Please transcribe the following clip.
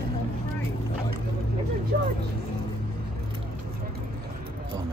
Oh.